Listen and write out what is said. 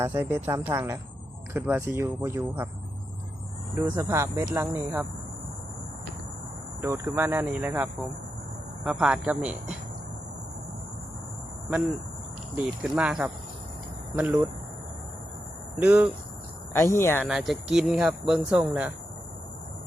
ใส่เบ็ดสามทางแล้วคิดว่าสิอยู่บ่อยู่ครับ ดูสภาพเบ็ดหลังนี้ครับ โดดขึ้นมาแน่นี้เลยครับ ผม มาผาดกับนี่ มันดีดขึ้นมาครับ มันหลุด หรือไอเหียน่าจะกินครับ เบิ้งส่งนะ